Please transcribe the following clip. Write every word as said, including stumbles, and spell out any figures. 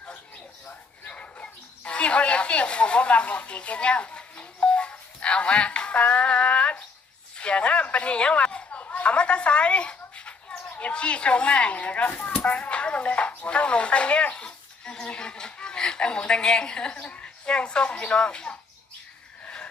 ที่บ่ FC กูบ่มักดอกเกกันยัง เอามา ปาดเสียงามปานนี้ยังวะเอามาแตะไซ FC ส่งมาให้แล้วเนาะ ปาดตรงนี้ทั้งนงทั้งแง่ง ตั้งหมุงตั้งแยง แย่งส่งพี่น้อง